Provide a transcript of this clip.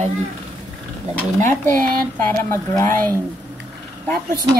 Garlic. Lagay natin para mag-grind. Tapos niya,